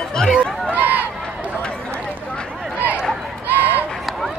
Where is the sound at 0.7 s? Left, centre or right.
Right.